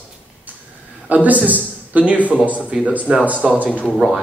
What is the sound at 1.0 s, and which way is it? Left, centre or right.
A man's voice, right.